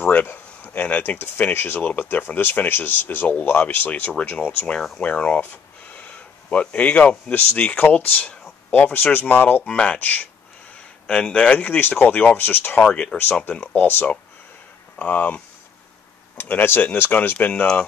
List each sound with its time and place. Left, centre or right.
0.0 s a sound: left
0.6 s speech: left
1.8 s speech: left
9.7 s a man's voice: centre
9.9 s speech: left
11.1 s a man's voice: centre
11.6 s speech: left
12.9 s speech: centre
13.5 s speech: left
16.4 s speech: left